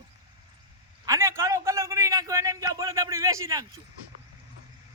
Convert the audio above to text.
આને કાળો કલર કરી નાખ્યો, એને એમ કે આ બળદ આપણે વેચી નાખશું.